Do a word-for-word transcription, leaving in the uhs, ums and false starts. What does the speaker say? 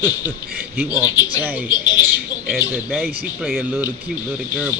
You off the chain. And today she play a little cute little girl.